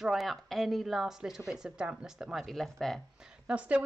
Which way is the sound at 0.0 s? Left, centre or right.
Centre.